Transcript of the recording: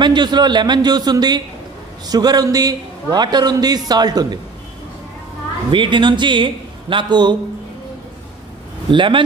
Lemon జ్యూస్లో lemon juice ఉంది, sugar ఉంది, water ఉంది, సాల్ట్ ఉంది. వీటి నుంచి నాకు లెమన్.